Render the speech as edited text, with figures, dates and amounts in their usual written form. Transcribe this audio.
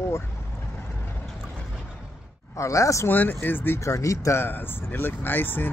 Our last one is the carnitas, and they look nice and